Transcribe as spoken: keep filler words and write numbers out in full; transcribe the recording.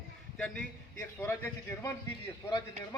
त्यांनी एक स्वराज्याची निर्माण केली आहे. स्वराज्य निर्माण.